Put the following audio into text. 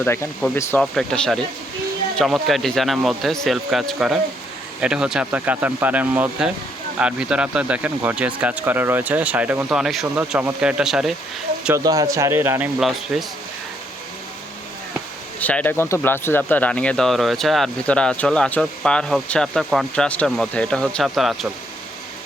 দেখেন খুবই সফট একটা শাড়ি, চমৎকার ডিজাইনের মধ্যে সেলফ কাজ করা। এটা হচ্ছে আপনার কাতান পাড়ের মধ্যে, আর ভিতরে আপনার দেখেন গর্জিয়াস কাজ করা রয়েছে। শাড়িটা কিন্তু অনেক সুন্দর, চমৎকার একটা শাড়ি, 14 হাত শাড়ি, running blouse piece. শাড়িটা কিন্তু ব্লাউজ পিস আপনার রানিংয়ে দেওয়া রয়েছে। আর ভিতরে আঁচল, আঁচল পার হচ্ছে আপনার কন্ট্রাস্টের মধ্যে। এটা হচ্ছে আপনার আঁচল।